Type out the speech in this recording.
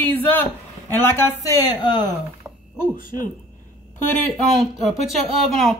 These up, and like I said, oh shoot, put it on, put your oven on.